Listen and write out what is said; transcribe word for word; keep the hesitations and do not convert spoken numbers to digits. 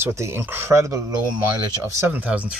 With the incredible low mileage of seven thousand.